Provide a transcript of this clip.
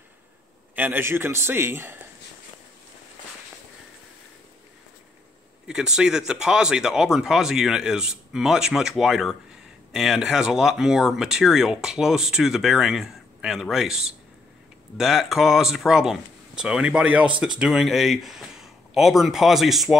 And as you can see, that the Posi, the Auburn Posi unit is much, much wider and has a lot more material close to the bearing and the race. That caused a problem. So anybody else that's doing a Auburn Posi swap